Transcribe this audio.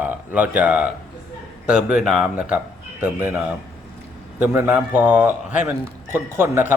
เราจะ เติมด้วยน้ำนะครับ เติมด้วยน้ำ เติมด้วยน้ำพอให้มันข้นๆนะครับ